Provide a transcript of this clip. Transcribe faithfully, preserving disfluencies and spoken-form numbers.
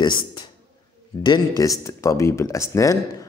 Dentist طبيب الأسنان.